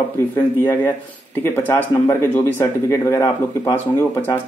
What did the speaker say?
Preference दिया गया, ठीक है। 50 नंबर के जो भी सर्टिफिकेट वगैरह आप लोग के पास होंगे वो 50।